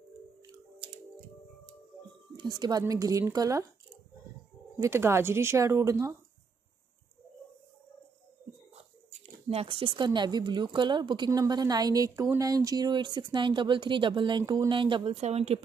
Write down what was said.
इसके बाद में green colour with गाजरी shade ओढ़ना। नेक्स्ट इसका navy blue colour. Booking number है 9829086933 992977।